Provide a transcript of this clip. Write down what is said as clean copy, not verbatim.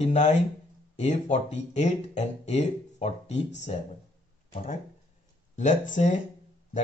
A49, A48 and A47. Alright. Let's say that